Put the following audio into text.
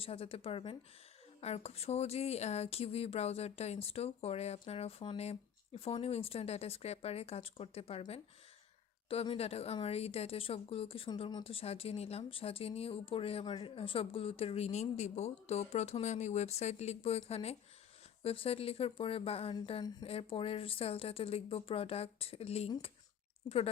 সাজাতে পারবেন। আর খুব সহজেই কিউই ব্রাউজারটা ইনস্টল করে আপনারা ফোনেও ইনস্ট্যান্ট ডাটা স্ক্র্যাপারে কাজ করতে পারবেন। তো আমি আমার এই ডাটা সবগুলোকে সুন্দর মতো সাজিয়ে নিলাম। সাজিয়ে নিয়ে উপরে আমার সবগুলোতে রিনেম দিব। তো প্রথমে আমি ওয়েবসাইট লিখবো। এখানে ওয়েবসাইট লেখার পরে এর পরের সেলটাতে লিখবো প্রোডাক্ট লিঙ্ক।